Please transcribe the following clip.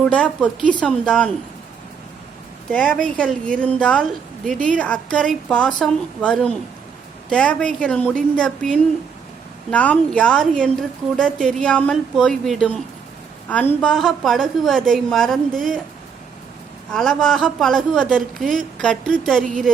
கூட பொக்கிஷம்தான். தேவைகள் இருந்தால் திடீர் அக்கறை பாசம் வரும். தேவைகள் முடிந்த பின் நாம் யார் என்று கூட தெரியாமல் போய்விடும். அன்பாக பழகுவதை மறந்து அளவாக பழகுவதற்கு கற்றுத்தருகிறது.